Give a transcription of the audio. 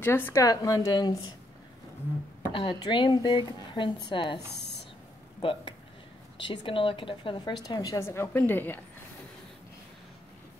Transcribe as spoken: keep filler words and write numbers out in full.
Just got London's uh, Dream Big Princess book. She's gonna look at it for the first time. She hasn't opened it yet.